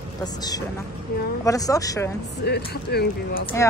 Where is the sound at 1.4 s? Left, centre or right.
Centre.